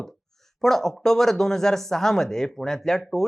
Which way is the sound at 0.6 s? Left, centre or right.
Centre.